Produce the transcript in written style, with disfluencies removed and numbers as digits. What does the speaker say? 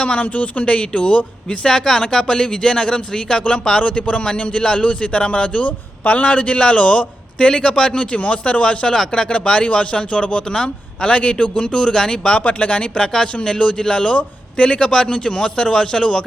మనం చూసుకుంటే ఇటు విశాఖ, అనకాపల్లి, విజయనగరం, శ్రీకాకుళం, పార్వతీపురం మన్యం జిల్లా, అల్లూరి సీతారామరాజు, పల్నాడు జిల్లాలో తేలికపాటి నుంచి మోస్తరు వర్షాలు, అక్కడక్కడ భారీ వర్షాలు చూడబోతున్నాం. అలాగే ఇటు గుంటూరు కానీ, బాపట్ల కానీ, ప్రకాశం, నెల్లూరు జిల్లాలో తేలికపాటి నుంచి మోస్తరు వర్షాలు.